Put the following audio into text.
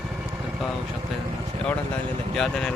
तर पाहू शकता, एवढा लागलेला आहे, जादा नाही.